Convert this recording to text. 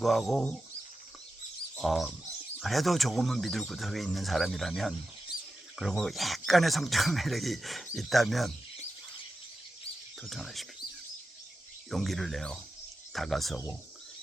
불구하고 그래도 조금은 믿을 구석에 있는 사람이라면, 그리고 약간의 성적 매력이 있다면 도전하십시오. 용기를 내어 다가서고.